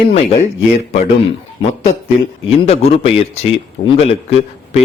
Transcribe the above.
மேன்மைகள் ஏற்படும். மொத்தத்தில் இந்த குரு பெயர்ச்சி உங்களுக்கு